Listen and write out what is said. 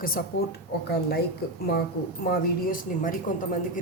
ఒక సపోర్ట్, ఒక లైక్ మాకు మా వీడియోస్ని మరికొంతమందికి.